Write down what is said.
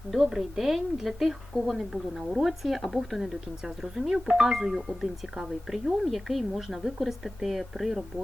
Добрий день! Для тих, кого не було на уроці або хто не до кінця зрозумів, показую один цікавий прийом, який можна використати при роботі.